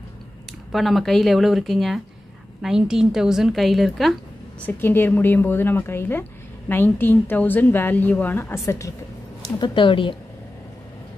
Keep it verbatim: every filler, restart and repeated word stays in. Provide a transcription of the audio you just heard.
இப்போ நம்ம கையில் எவ்வளோ இருக்குங்க? நைன்டீன் தௌசண்ட் கையில் இருக்கா? செகண்ட் இயர் முடியும் போது நம்ம கையில் நைன்டீன் தௌசண்ட் வேல்யூவான அசட் இருக்குது. அப்போ தேர்ட் இயர்.